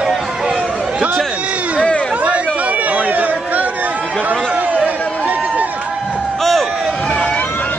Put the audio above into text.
Vincenzo. Hey, how are you, brother? You good, brother? Oh!